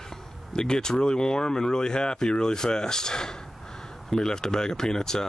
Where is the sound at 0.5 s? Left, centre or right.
Left.